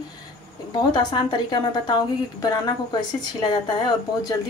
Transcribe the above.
बहुत आसान तरीका मैं बताऊंगी कि बनाना को कैसे छीला जाता है और बहुत जल्दी।